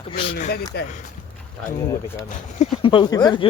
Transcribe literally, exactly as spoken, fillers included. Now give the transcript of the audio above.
बॅगेत काय? काय नाही.